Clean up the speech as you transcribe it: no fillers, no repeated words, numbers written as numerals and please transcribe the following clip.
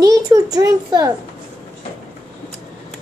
Need to drink some.